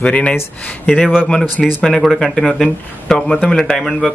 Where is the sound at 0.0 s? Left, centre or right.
Centre.